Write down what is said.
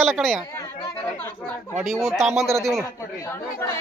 ಅಲ್ಲ ಕಣಯ್ಯ ನೋಡಿ, ಇವು ತಾಂಬಂದಿರೋದು ಇವನು.